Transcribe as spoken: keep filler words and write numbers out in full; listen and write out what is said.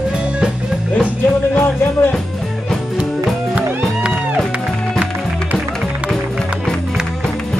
Ladies and gentlemen, Mark Emmerich.